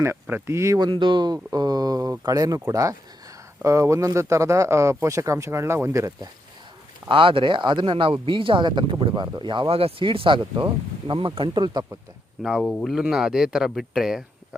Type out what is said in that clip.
ಪ್ರತಿಯೊಂದು ಕಳೆನೂ ಕೂಡ ಒಂದೊಂದು ಥರದ ಪೋಷಕಾಂಶಗಳನ್ನ ಹೊಂದಿರುತ್ತೆ. ಆದರೆ ಅದನ್ನು ನಾವು ಬೀಜ ಆಗೋ ತನಕ ಬಿಡಬಾರ್ದು. ಯಾವಾಗ ಸೀಡ್ಸ್ ಆಗುತ್ತೋ ನಮ್ಮ ಕಂಟ್ರೋಲ್ ತಪ್ಪುತ್ತೆ. ನಾವು ಹುಲ್ಲನ್ನು ಅದೇ ಥರ ಬಿಟ್ಟರೆ.